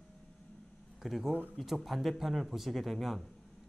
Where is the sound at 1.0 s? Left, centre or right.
Centre.